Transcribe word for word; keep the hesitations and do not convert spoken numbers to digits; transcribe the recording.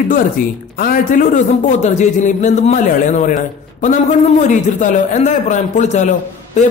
ഇറച്ചി ആഴ്ചയിൽ ഒരു ദിവസം പോത്തിറച്ചി വെച്ചിട്ടുണ്ടെങ്കിൽ പിന്നെ എന്ത് മലയാളിയെന്ന് പറയണേ. അപ്പൊ നമുക്കൊന്ന് മൊരിച്ചെടുത്താലോ? എന്താ അഭിപ്രായം? പൊളിച്ചാലോ?